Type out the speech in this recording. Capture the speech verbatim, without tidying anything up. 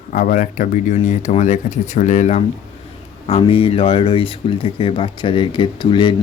আবার একটা ভিডিও নিয়ে তোমাদের কাছে চলে এলাম। আমি লয়ডো স্কুল থেকে বাচ্চাদেরকে তুলে।